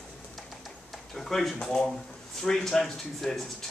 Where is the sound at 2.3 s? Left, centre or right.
Centre.